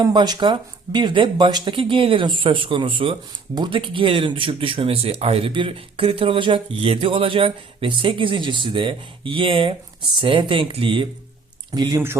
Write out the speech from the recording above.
Başka bir de baştaki G'lerin söz konusu. Buradaki G'lerin düşüp düşmemesi ayrı bir kriter olacak. 7 olacak ve 8.si de Y, S denkliği. William.